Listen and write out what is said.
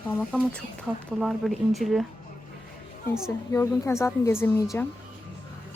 Almak ama çok tatlılar, böyle incili. Neyse, yorgunken zaten gezemeyeceğim.